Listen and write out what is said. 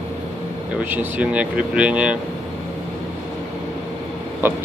И очень сильное крепление.